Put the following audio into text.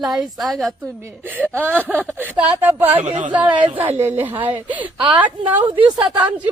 नाही सांगा तुम्ही. आता बागे जळाय झालेले आहे. 8-9 दिवसात आमची.